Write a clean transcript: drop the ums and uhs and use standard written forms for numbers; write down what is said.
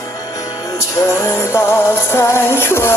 เธอตอบแทนคว